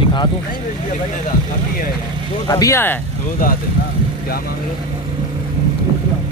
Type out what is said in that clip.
दिखा दूँ, अभी आया है। दो दांत है। क्या मांग रहे हो?